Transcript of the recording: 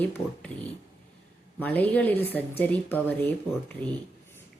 போற்றி. மலைகளில் சஞ்சரிப்பவரே போற்றி.